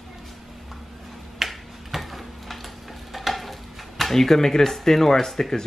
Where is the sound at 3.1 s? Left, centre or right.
Centre.